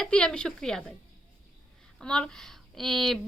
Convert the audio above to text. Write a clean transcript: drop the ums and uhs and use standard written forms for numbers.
এতেই আমি শুক্রিয়া আদায়। আমার।